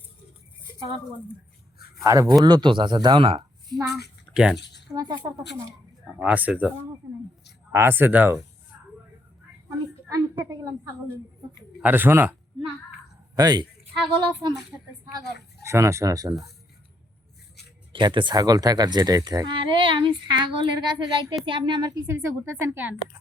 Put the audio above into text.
টাকা বলবো। আরে বললো তো চাচা, দাও না। না। কেন? তোমার চাচার কাছে নাই। আছে তো। আমার কাছে নাই। আছে, দাও। আমি আমি খেতে গেলাম ছাগলের কাছে। আরে শোনো। না। এই। ছাগল আছে আমার সাথে, ছাগল। শোনো শোনো শোনো, খেতে ছাগল থাক আর যেটাই থাক। আরে আমি ছাগলের কাছে যাইতেছি, আপনি আমার পিছে পিছে ঘুরতেছেন কেন?